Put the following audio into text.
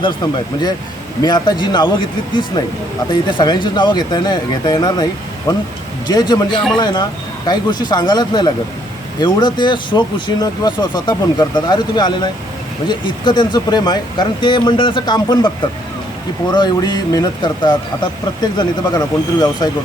आधारस्तंभ आहेत. म्हणजे मी आता जी नावं घेतली तीच नाही, आता इथे सगळ्यांचीच नावं घेता येणार नाही, पण जे जे म्हणजे आम्हाला आहे ना काही गोष्टी सांगायलाच नाही लागत, एवढं ते स्वखुशीनं किंवा स्वतः फोन करतात, अरे तुम्ही आले नाही, म्हणजे इतकं त्यांचं प्रेम आहे. कारण ते मंडळाचं काम पण बघतात की पोरं एवढी मेहनत करतात. आता प्रत्येकजण इथं बघा ना, कोणतरी व्यवसाय करतो.